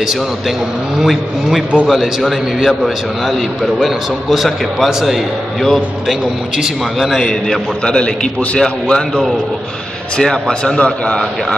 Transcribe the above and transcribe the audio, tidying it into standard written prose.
Lesiono, tengo muy, muy pocas lesiones en mi vida profesional, pero bueno, son cosas que pasan y yo tengo muchísimas ganas de aportar al equipo, sea jugando, sea pasando a